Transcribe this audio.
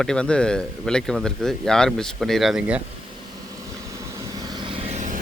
வந்து விலைக்கு வந்திருக்குது. யாரும் மிஸ் பண்ணிடாதீங்க.